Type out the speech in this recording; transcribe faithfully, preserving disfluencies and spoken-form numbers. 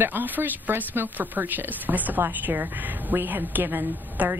That offers breast milk for purchase. August of last year, we have given thirty.